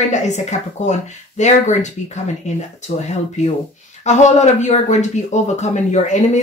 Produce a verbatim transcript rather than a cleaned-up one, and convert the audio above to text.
That is a Capricorn, they're going to be coming in to help you. A whole lot of you are going to be overcoming your enemies.